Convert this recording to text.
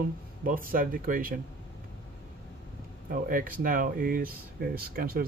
Both sides of the equation. Now x now is cancel.